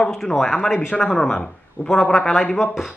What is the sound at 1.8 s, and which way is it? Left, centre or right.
Speech, left.